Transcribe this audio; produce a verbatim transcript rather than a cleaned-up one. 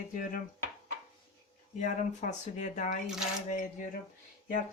Ediyorum. Yarım fasulye daha ilave ediyorum.